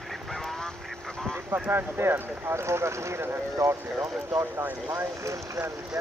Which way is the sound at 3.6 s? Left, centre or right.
Right.